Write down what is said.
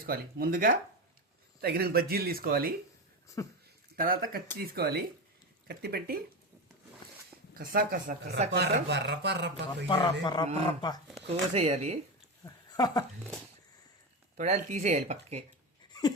తీసుకోవాలి. ముందుగా తగిన బజ్జీలు తీసుకోవాలి. తర్వాత కత్తి తీసుకోవాలి. కత్తి పెట్టి కసా కస కస కస రప్ప రప్ప రప్ప రప్ప. కోసేయాలి. తొడాలు తీసేయాలి పక్కకి.